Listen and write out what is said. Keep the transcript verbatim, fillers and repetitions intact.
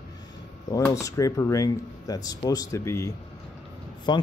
The oil scraper ring that's supposed to be functional.